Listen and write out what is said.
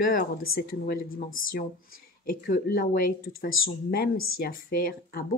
De cette nouvelle dimension et que la Way, de toute façon, même si affaire à beaucoup.